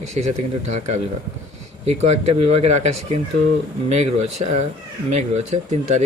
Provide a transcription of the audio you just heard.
সেই সাথে কিন্তু ঢাকা বিভাগ। এই কয়েকটা বিভাগের আকাশে কিন্তু মেঘ রয়েছে 3 তারিখ।